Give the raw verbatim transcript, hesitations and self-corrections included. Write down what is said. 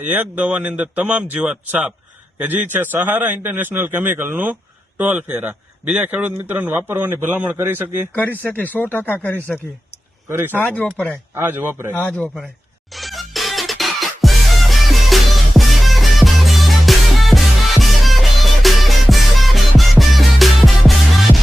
એક દવાની અંદર તમામ જીવાત સાફ, કે જે છે સહારા ઇન્ટરનેશનલ કેમિકલનું ટોલ ફેરા. બીજા ખેડૂત મિત્રોને વાપરવાની ભલામણ કરી શકીએ? કરી શકીએ, સો ટકા કરી શકીએ. કરી શકો. આજ વપરાય. આજ વપરાય. આજ વપરાય.